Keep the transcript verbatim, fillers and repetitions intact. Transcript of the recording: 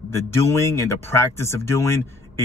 The doing and the practice of doing.